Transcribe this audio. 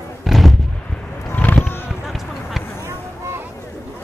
About 2,500.